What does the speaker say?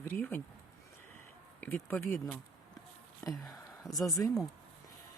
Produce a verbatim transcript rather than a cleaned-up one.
Рівень. Відповідно, е, за зиму.